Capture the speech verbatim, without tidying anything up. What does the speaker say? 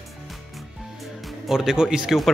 और देखो इसके ऊपर।